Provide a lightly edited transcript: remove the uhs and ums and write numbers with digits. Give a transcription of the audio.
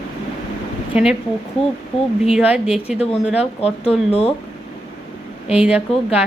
এখানে খুব খুব ভিড় হয়। দেখছি তো বন্ধুরা কত লোক। এই দেখো।